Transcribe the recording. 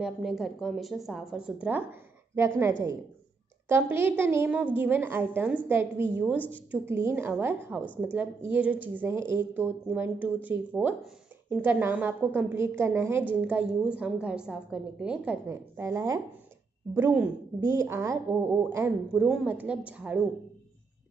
अपने घर को हमेशा साफ़ और सुथरा रखना चाहिए। Complete the name of given items that we used to clean our house. मतलब ये जो चीज़ें हैं 1 2 1 2 3 4, इनका नाम आपको कंप्लीट करना है जिनका यूज़ हम घर साफ़ करने के लिए करते हैं। पहला है broom, BROOM, broom मतलब झाड़ू।